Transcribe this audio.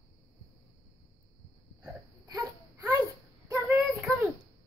Hi, the bear is coming.